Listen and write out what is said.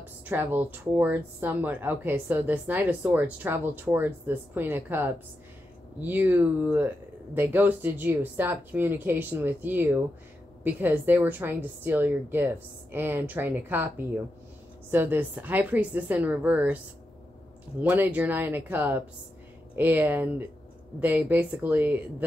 Travel towards someone. Okay, so this Knight of Swords traveled towards this Queen of Cups. They ghosted you, stopped communication with you because they were trying to steal your gifts and trying to copy you. So this High Priestess in reverse wanted your Nine of Cups, and they basically,